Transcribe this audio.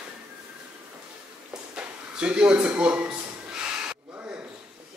Все делается корпусом.